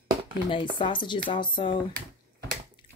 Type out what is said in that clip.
He made sausages also.